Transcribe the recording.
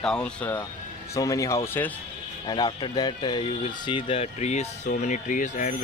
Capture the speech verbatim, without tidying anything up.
Towns, uh, so many houses, and after that uh, you will see the trees, so many trees, and.